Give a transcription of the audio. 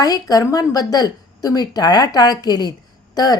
काही कर्मांबद्दल तुम्ही टाळाटाळ केलीत तर.